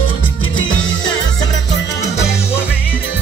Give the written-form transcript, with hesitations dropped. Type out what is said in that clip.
Chiquititas, al rato las vuelvo a ver.